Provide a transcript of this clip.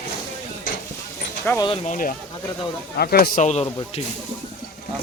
काय भाव झाले माऊली हा? 11-14. 1114 रुपये. ठीक आहे.